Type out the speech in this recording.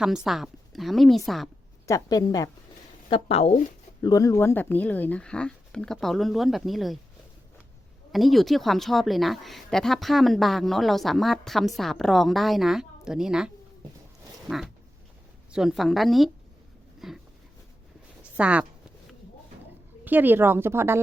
ำสาบนะไม่มีสาบจะเป็นแบบ กระเป๋าล้วนๆแบบนี้เลยนะคะ เป็นกระเป๋าล้วนๆแบบนี้เลย อันนี้อยู่ที่ความชอบเลยนะ แต่ถ้าผ้ามันบางเนาะเราสามารถทำสาบรองได้นะ ตัวนี้นะ มา ส่วนฝั่งด้านนี้ สาบ พี่รีรองเฉพาะด้าน